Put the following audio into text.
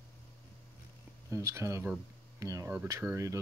It's kind of, you know, arbitrary. It